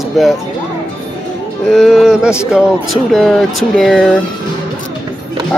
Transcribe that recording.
Bet. Let's go two there, two there.